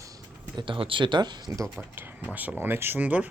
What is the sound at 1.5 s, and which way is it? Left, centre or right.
Speech, right.